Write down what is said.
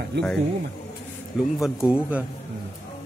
Lũng Cú mà. Lũng Vân Cú cơ. Ừ.